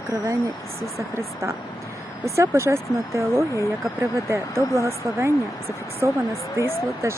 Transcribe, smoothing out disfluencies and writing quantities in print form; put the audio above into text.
Откровення Ісуса Христа. Уся божественна теологія, яка приведе до благословення, зафіксована стисло та